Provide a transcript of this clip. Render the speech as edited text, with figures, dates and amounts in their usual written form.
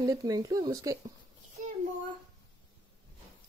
Lidt med en klud måske. Se, mor.